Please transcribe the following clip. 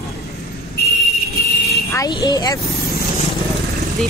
IAS.